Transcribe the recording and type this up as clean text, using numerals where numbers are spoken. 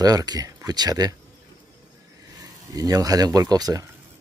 이렇게 붙여야 돼. 인형 한형 볼 거 없어요.